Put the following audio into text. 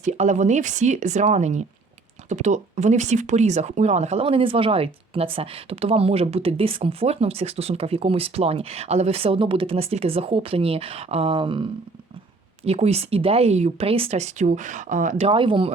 Але вони всі зранені. Тобто вони всі в порізах, у ранах, але вони не зважають на це. Тобто вам може бути дискомфортно в цих стосунках в якомусь плані, але ви все одно будете настільки захоплені якоюсь ідеєю, пристрастю, драйвом.